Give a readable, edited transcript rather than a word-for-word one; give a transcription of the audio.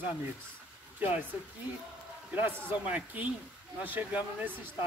Amigos. Aqui, ó, isso aqui, graças ao Marquinhos, nós chegamos nesse estado.